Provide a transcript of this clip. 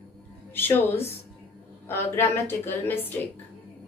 Shows a grammatical mistake.